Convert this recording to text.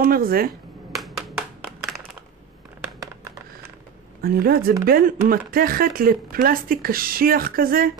חומר זה? אני לא יודעת, זה בין מתכת לפלסטיק קשיח כזה.